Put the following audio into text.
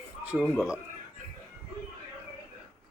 Sivan Bala.